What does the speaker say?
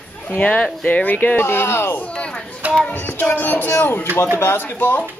Yep, there we go, dude. Wow. He's joining in too. Do you want the basketball?